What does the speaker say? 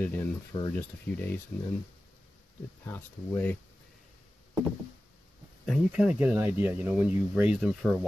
It in for just a few days and then it passed away. And you kind of get an idea, you know, when you've raised them for a